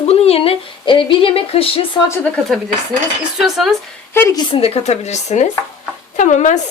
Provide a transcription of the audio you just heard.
Bunun yerine bir yemek kaşığı salça da katabilirsiniz. İstiyorsanız her ikisini de katabilirsiniz. Tamamen.